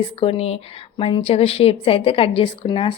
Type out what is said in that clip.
తీసుకొని మంచిగా షేప్స్ అయితే కట్ చేసుకున్నా.